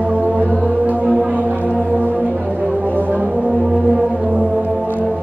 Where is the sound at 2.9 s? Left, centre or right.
Right.